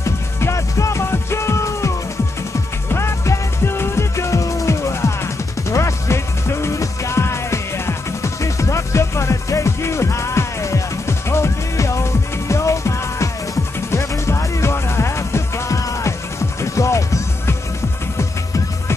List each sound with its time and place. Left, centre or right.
0.0 s music: left
2.9 s music: left
15.8 s music: left